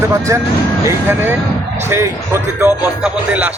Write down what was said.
পাচ্ছেন এইখানে সেই কথিত বস্তাবন্দি লাশ।